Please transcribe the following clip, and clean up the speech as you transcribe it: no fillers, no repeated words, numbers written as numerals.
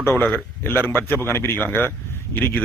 போட்டோவில் எல்லாரும் வாட்ஸ்அப்புக்கு அனுப்பியிருக்கிறாங்க இருக்குது.